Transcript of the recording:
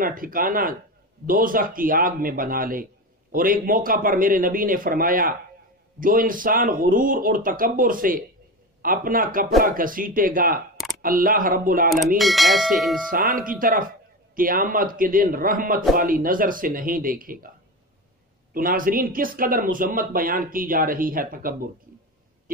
ठिकाना दोज़ख की आग में बना ले। और एक मौका पर मेरे नबी ने फरमाया, जो इंसान गुरूर और तकब्बुर से अपना कपड़ा घसीटेगा, अल्लाह रब्बुल आलमीन ऐसे इंसान की तरफ क़यामत के दिन रहमत वाली नज़र से नहीं देखेगा। तो नाज़रीन, किस कदर मज़म्मत बयान की जा रही है तकब्बुर की।